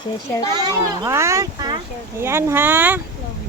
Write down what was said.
Oh, ha? Ayan ha.